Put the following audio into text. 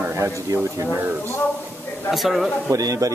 Or how'd you deal with your nerves? I'm sorry, what? What, anybody?